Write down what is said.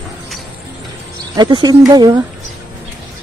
Ito si Inday, oh.